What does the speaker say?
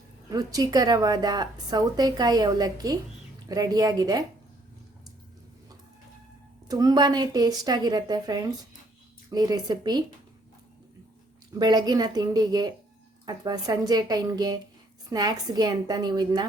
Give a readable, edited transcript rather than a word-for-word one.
ರುಚಿಕರವಾದ ಸೌತೆಕಾಯಿ ಅವಲಕ್ಕಿ ರೆಡಿಯಾಗಿದೆ. ತುಂಬಾ ಟೇಸ್ಟಾಗಿರುತ್ತೆ ಫ್ರೆಂಡ್ಸ್ ಈ ರೆಸಿಪಿ. ಬೆಳಗಿನ ತಿಂಡಿಗೆ ಅಥವಾ ಸಂಜೆ ಟೈಮ್ಗೆ ಸ್ನ್ಯಾಕ್ಸ್ಗೆ ಅಂತ ನೀವು ಇದನ್ನ.